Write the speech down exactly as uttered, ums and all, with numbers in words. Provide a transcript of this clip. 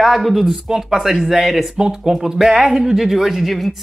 Thiago do Desconto Passagens Aéreas ponto com ponto br. No dia de hoje, dia vinte e